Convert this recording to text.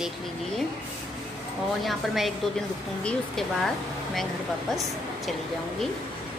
देख लीजिए। और यहाँ पर मैं 1-2 दिन रुकूंगी, उसके बाद मैं घर वापस चली जाऊंगी।